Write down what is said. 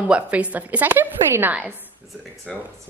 What free stuff? It's actually pretty nice. Is it XL?